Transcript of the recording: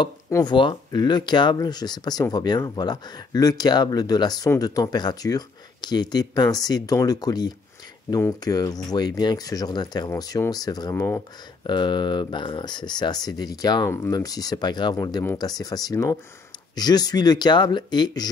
Hop, on voit le câble, je ne sais pas si on voit bien, voilà, le câble de la sonde de température qui a été pincé dans le collier. Donc vous voyez bien que ce genre d'intervention, c'est vraiment c'est assez délicat, hein, même si c'est pas grave, on le démonte assez facilement. Je suis le câble et je